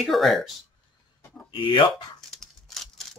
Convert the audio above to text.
Secret Rares. Yep.